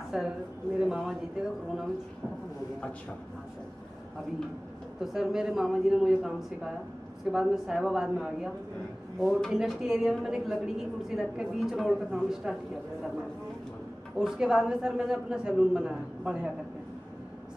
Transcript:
Sir मेरे मामा जी थे, वो कोरोना में खत्म हो गया। अच्छा। हाँ सर, अभी तो सर मेरे मामा जी ने मुझे काम सिखाया। उसके बाद मैं साहिबाबाद में आ गया और इंडस्ट्री एरिया में मैंने एक लकड़ी की कुर्सी रख के बीच रोड पर काम स्टार्ट किया था सर मैंने। और उसके बाद में सर मैंने अपना सैलून बनाया बढ़िया करके।